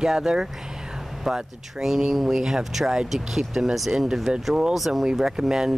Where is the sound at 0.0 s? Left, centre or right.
Centre.